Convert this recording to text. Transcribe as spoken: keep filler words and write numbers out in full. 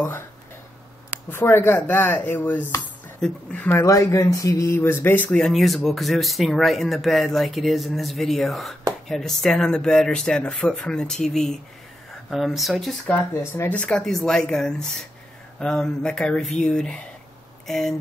Before I got that, it was it, my light gun T V was basically unusable because it was sitting right in the bed like it is in this video. You had to stand on the bed or stand a foot from the T V. Um, so I just got this, and I just got these light guns, um, like I reviewed, and